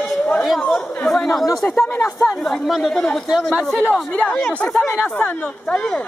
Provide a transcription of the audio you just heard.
Bueno, nos está amenazando. Filmando todo lo que usted habla. Marcelo, mirá, nos está amenazando. Está bien.